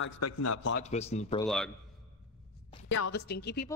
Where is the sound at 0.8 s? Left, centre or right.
Left.